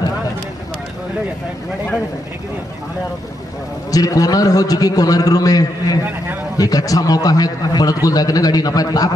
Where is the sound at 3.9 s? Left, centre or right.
Left.